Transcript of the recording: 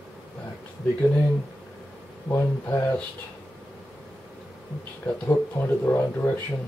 Back to the beginning, one past, oops, got the hook pointed the wrong direction.